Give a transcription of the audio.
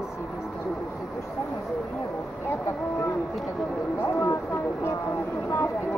Красивее становится. И то же самое с тренировкой. Это была Ты как бы конфета.